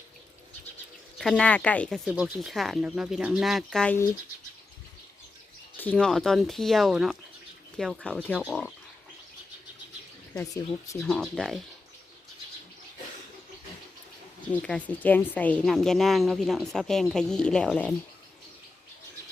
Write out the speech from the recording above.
คันหน้าไก่ก็สิบ่ขี้ข้านดอกเนาะพี่น้องหน้าไก่ ขี้เงาะตอนเที่ยวเนาะเที่ยวเขาเที่ยวออก เพื่อสิฮุบสิหอบได้ นี่ก็สิแกงใส่น้ำยานางเนาะพี่น้องซาแพงขยี้แล้วแหละนี่